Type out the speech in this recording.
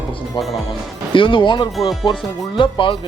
Portion பார்க்கலாம் வாங்க. இது வந்து ஓனர் போர்ஷனுக்கு உள்ள பால்கனி.